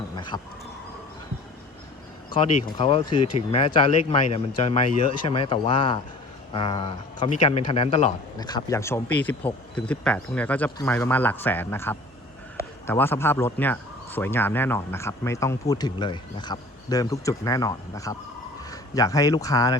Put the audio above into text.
นะครับ ข้อดีของเขาก็คือถึงแม้จะเลขไมล์เนี่ยมันจะไมล์เยอะใช่ไหมแต่ว่า เขามีการ maintenance ตลอดนะครับ อย่างโฉมปี 16 ถึง 18 พวกเนี้ยก็จะไมล์ประมาณหลักแสนนะครับ แต่ว่าสภาพรถเนี่ยสวยงามแน่นอนนะครับ ไม่ต้องพูดถึงเลยนะครับ เดิมทุกจุดแน่นอนนะครับ อยากให้ลูกค้านะ